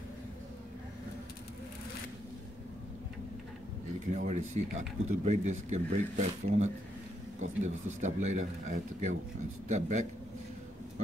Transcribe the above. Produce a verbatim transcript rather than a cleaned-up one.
You can already see I put the brake disc and brake pads on it, because there was a step later I had to go and step back.